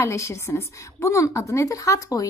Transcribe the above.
Yerleşirsiniz. Bunun adı nedir? Hat boyu.